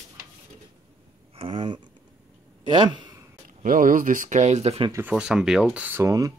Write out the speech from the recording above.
And yeah, we'll use this case definitely for some build soon.